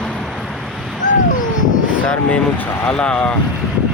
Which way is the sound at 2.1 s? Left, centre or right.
Left.